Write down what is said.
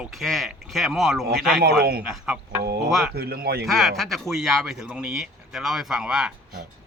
แค่หม้อลงให้ได้ก่อนนะครับ โอ้ เพราะว่า ก็คือเรื่องหม้ออย่างเดียว ถ้าจะคุยยาวไปถึงตรงนี้ จะเล่าให้ฟังว่า ครับ